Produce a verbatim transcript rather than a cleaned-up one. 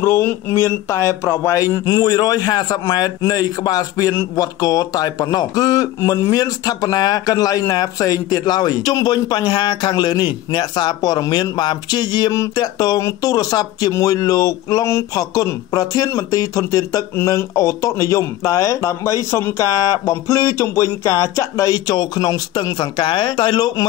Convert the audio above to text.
រោងមានតែប្រវែងមួយរយហាសិបម៉ែត្រនៃក្បាលស្ពានវត្តគតែប៉ុណ្ណោះ គឺមិនមានស្ថាបនាកន្លែងណាផ្សេងទៀតឡើយ។ ជុំវិញបញ្ហាខាងលើនេះ អ្នកសារព័ត៌មានបានព្យាយាមតាក់ទងទូរស័ព្ទជាមួយលោកឡុងផគុណ ប្រធានមន្ទីរធនធានទឹកនិងអូតុនិយម ដែលដើម្បីសុំការបំភ្លឺជុំវិញការចាក់ដីចូលក្នុងស្ទឹងសង្កែ តែលោក